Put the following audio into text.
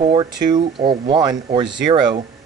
4, 2, or 1, or 0.